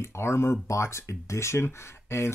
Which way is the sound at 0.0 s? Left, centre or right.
Left.